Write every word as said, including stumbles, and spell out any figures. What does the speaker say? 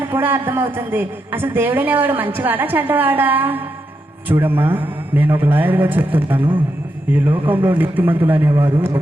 కూడా అర్థమవుతుంది. అసలు దేవుడు అనేవాడు మంచివాడా, చెడ్డవాడా? చూడమ్మా, నేను ఒక లాయర్గా చెప్తున్నాను. ఈ లోకంలో నీతిమంతులు అనేవారు.